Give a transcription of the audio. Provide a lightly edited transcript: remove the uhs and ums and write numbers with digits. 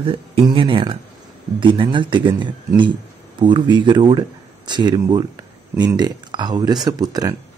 അത് ഇങ്ങനെയാണ്: ദിനങ്ങൾ തികഞ്ഞ് നീ പൂർവികരോട് ചേരുമ്പോൾ നിന്റെ ഔരസപുത്രൻ.